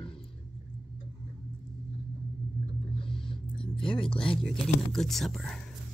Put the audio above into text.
I'm very glad you're getting a good supper.